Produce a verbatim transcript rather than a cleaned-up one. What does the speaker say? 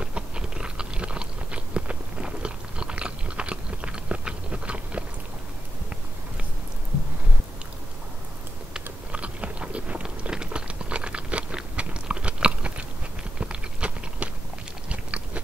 (no speech)